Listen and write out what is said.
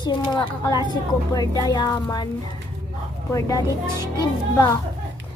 Yung mga kaklase ko for the yaman. For the rich kid ba?